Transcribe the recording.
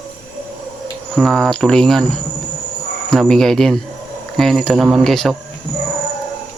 Mga tulingan. Nabigay din. Ngayon ito naman guys, oh.